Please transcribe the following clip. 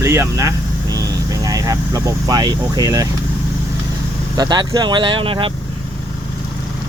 เหลี่ยมนะ นี่เป็นไงครับ ระบบไฟโอเคเลย สตาร์ทเครื่องไว้แล้วนะครับ